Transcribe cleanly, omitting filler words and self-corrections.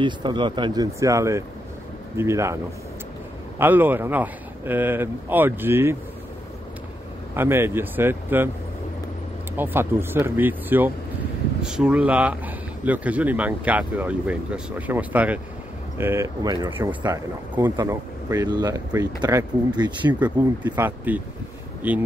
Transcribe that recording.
Vista della tangenziale di Milano. Allora, no, oggi a Mediaset ho fatto un servizio sulle occasioni mancate dalla Juventus. Adesso lasciamo stare, o meglio, lasciamo stare, no, contano quei 3 punti, quei 5 punti fatti in